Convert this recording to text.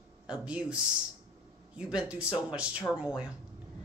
Abuse. You've been through so much turmoil.